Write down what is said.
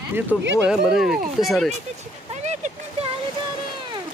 ये तो वो है मरे हुए कितने सारे। अरे कितने प्यारे प्यारे हैं।